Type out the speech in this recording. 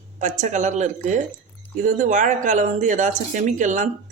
பச்சை கலரில் இருக்குது. இது வந்து வாழைக்காயில் வந்து ஏதாச்சும் கெமிக்கல்லாம்.